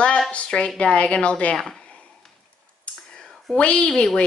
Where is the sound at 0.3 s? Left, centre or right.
Left.